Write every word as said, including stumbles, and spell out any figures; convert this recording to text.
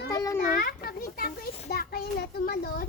Talo na. Nakita ko isda kaya na tumalon.